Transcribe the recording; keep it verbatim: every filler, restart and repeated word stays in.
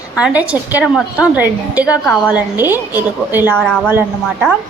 అంటే చక్కెర మొత్తం రెడ్గా కావాలండి, ఇదిగో ఇలా రావాలన్నమాట.